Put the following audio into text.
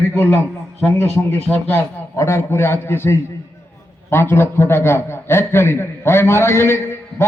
করলাম, সঙ্গে সঙ্গে সরকার অর্ডার করে আজকে সেই 5 লক্ষ টাকা এককালীন হয় মারা গেলে।